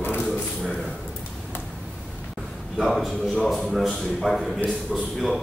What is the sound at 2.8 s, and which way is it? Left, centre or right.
A man's voice, centre.